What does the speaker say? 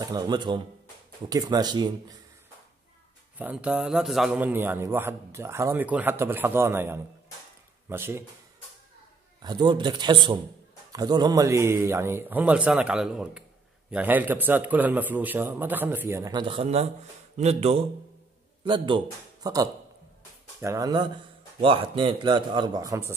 نغمتهم وكيف ماشيين. فأنت لا تزعلوا مني، يعني الواحد حرام يكون حتى بالحضانة يعني، ماشي. هدول بدك تحسهم، هدول هم اللي يعني هم لسانك على الأورج. يعني هاي الكبسات كلها المفلوشة ما دخلنا فيها، نحن دخلنا من الدو للدو فقط. يعني عندنا 1 2 3 4 5.